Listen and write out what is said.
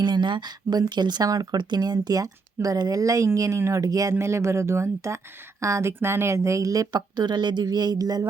ನೀನೇನ ಬಂದು ಕೆಲಸ ಮಾಡಿಕೊಡ್ತೀನಿ ಅಂತೀಯ, ಬರೋದೆಲ್ಲ ಹಿಂಗೆ ನೀನು ಅಡುಗೆ ಆದಮೇಲೆ ಬರೋದು ಅಂತ. ಅದಕ್ಕೆ ನಾನು ಹೇಳಿದೆ, ಇಲ್ಲೇ ಪಕ್ಕದೂರಲ್ಲೇ ದಿವ್ಯ ಇದ್ಲಲ್ವ.